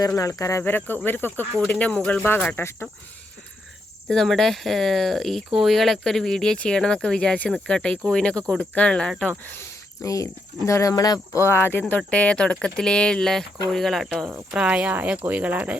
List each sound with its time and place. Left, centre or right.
0.2 s speech: left
0.6 s speech: left
1.6 s speech: centre
2.6 s speech: left
4.1 s speech: centre
10.0 s speech: left
11.3 s speech: left
12.1 s speech: centre
14.5 s speech: centre